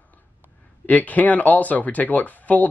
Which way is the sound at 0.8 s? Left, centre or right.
Left.